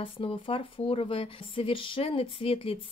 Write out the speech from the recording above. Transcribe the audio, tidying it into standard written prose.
Основа фарфоровая, совершенный цвет лица.